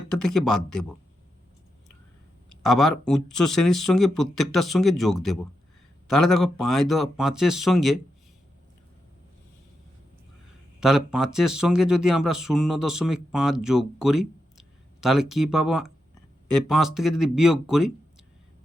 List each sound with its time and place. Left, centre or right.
0.1 s a man's voice: left
0.3 s speech: centre
2.6 s speech: centre
10.8 s speech: centre